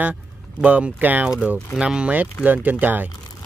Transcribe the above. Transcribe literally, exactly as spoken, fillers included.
bơm cao được năm mét lên trên trời.